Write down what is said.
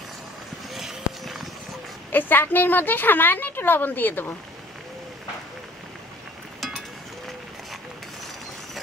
এই চাটনির মধ্যে সামান্য একটু লবণ দিয়ে দেবো।